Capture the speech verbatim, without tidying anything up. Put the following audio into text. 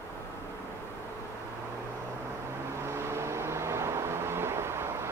(no speech)